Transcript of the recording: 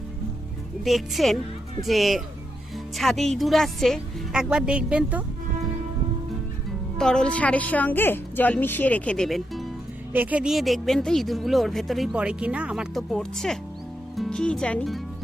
দেখছেন যে ছাদে ইঁদুর আসছে, একবার দেখবেন তো, তরল সারের সঙ্গে জল মিশিয়ে রেখে দেবেন, রেখে দিয়ে দেখবেন তো ইঁদুরগুলো ওর ভেতরেই পড়ে কিনা। আমার তো পড়ছে, কি জানি।